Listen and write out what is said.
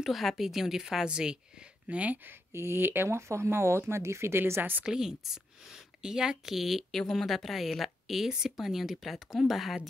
Rapidinho de fazer, né? E é uma forma ótima de fidelizar as clientes. E aqui eu vou mandar para ela esse paninho de prato com barradinho.